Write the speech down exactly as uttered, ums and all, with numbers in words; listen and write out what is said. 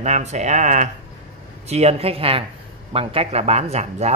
Nam sẽ tri ân khách hàng bằng cách là bán giảm giá.